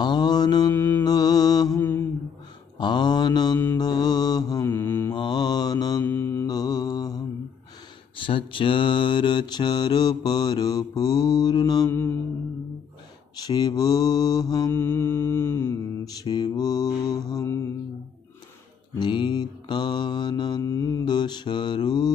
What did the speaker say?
আনন্দহম আনন্দহম আনন্দহম সচরচর পরপূর্ণম শিবোহম শিবোহম নিত্যানন্দ স্বরূপ।